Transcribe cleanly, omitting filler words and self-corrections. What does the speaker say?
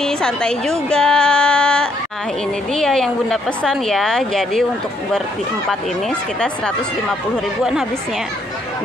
Santai juga. Nah, ini dia yang Bunda pesan ya. Jadi untuk berempat ini sekitar 150 ribuan habisnya.